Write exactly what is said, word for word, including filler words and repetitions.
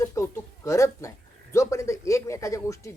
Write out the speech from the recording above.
कौतुक करत नाही, जोपर्यंत एकमेकाच्या गोष्टी.